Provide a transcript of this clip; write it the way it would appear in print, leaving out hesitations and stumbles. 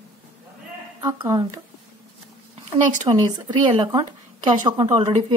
Account. Next one is real account. Cash account already.